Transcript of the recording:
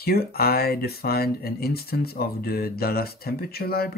Here I defined an instance of the Dallas temperature library.